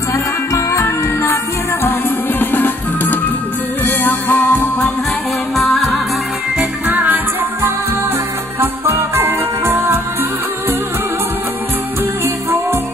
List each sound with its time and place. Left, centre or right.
0.5 s music: left
5.6 s music: centre
6.9 s music: right
8.5 s music: right